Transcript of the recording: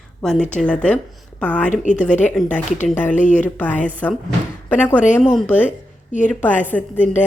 വന്നിട്ടുള്ളത്. അപ്പോൾ ആരും ഇതുവരെ ഉണ്ടാക്കിയിട്ടുണ്ടാവില്ല ഈ ഒരു പായസം. അപ്പോൾ ഞാൻ കുറേ മുമ്പ് ഈ ഒരു പായസത്തിന്റെ